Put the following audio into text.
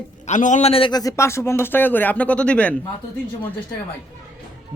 আমি অনলাইনে দেখতেছি 550 টাকা করে, আপনি কত দিবেন? মাত্র 350 টাকা ভাই।